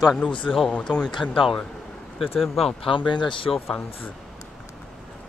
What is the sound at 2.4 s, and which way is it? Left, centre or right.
Speech, centre.